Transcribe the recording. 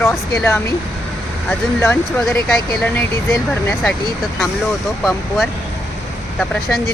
Cross केलं आम्ही. अजून लंच वगैरे काय केलं नाही. डिझेल भरण्यासाठी इथं थांबलो होतो पंपवर. तर प्रशांतजी.